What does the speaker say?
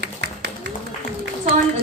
선.